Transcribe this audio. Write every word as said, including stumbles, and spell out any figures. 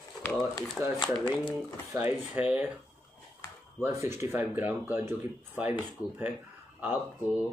और इसका serving size है एक सौ पैंसठ ग्राम का, जो कि फाइव स्कूप है। आपको।